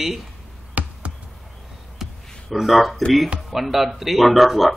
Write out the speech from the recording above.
1.3 1.3 1.1.